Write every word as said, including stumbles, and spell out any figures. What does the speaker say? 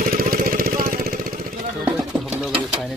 तो दोस्तों हम लोग अभी फाइनल।